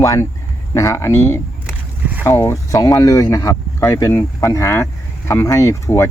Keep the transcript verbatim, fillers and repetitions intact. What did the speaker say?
วันนะครับอันนี้ เข้าสองวันเลยนะครับ ก็เป็นปัญหาทำให้ถั่ว